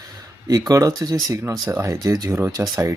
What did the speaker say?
इकडचे जे सिग्नल्स आहे, जे झिरोच्या साईड.